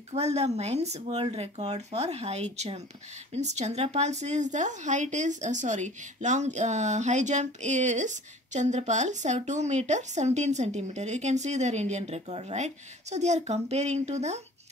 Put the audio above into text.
Equal the men's world record for high jump. Means Chandrapal says the height is high jump is Chandrapal 2 meter 17 centimeter. You can see their Indian record, right? So they are comparing to the